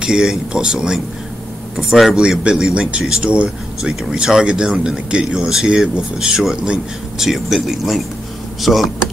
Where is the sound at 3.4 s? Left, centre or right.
Centre.